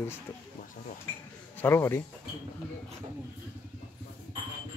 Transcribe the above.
Situ. Saru padi.